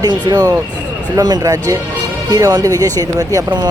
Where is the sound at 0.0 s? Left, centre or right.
Right.